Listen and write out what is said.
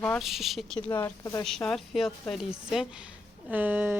Var şu şekilde arkadaşlar. Fiyatları ise.